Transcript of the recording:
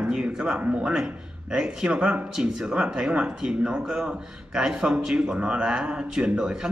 Như các bạn muốn này. Đấy, khi mà các bạn chỉnh sửa các bạn thấy không ạ, thì nó có cái phông chữ của nó đã chuyển đổi khác.